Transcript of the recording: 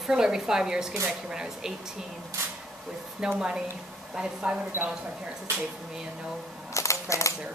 Furlough every 5 years, came back here when I was 18 with no money. I had $500 my parents had saved for me and no friends or